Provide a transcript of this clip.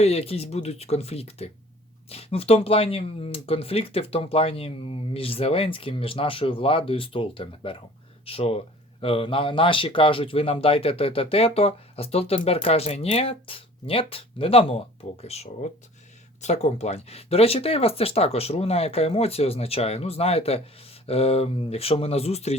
Якісь будуть конфлікти. Ну, в тому плані конфлікти, в тому плані між Зеленським, між нашою владою і Столтенбергом. Що наші кажуть, ви нам дайте те-те, те-то, а Столтенберг каже, нет, нет, не дамо поки що. От в такому плані. До речі, Тейваз — це ж також руна, яка емоції означає. Ну, знаєте, якщо ми на зустріч.